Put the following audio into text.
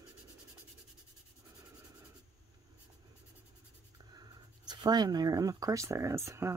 There's a fly in my room. Of course there is. Well,